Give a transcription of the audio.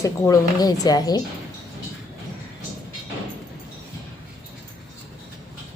घोळवून घ्यायचे आहे.